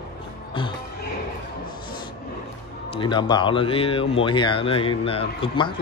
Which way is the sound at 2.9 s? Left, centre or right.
Centre.